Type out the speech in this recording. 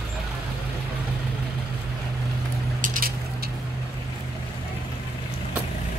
(no speech)